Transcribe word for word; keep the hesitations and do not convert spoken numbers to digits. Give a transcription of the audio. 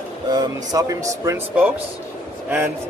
Um, Sapim Sprint spokes, and